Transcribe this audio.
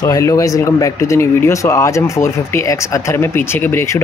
तो hello guys, welcome back to the new video. So आज हम 450X अथर में पीछे के ब्रेक शू।